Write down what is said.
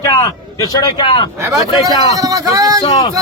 টাকা, 150 টাকা, 100 টাকা, 2400।